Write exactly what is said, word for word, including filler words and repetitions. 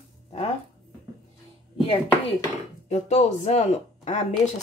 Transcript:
Tá? E aqui, eu tô usando a ameixa.